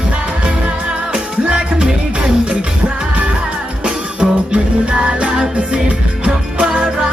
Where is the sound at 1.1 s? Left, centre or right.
Right.